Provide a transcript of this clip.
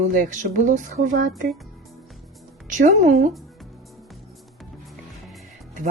Легше було сховати? Чому?